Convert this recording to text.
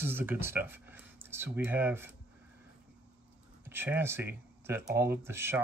This is the good stuff. So we have a chassis that all of the